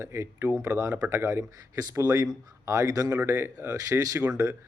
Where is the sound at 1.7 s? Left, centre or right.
Right.